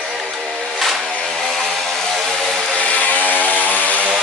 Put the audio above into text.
(no speech)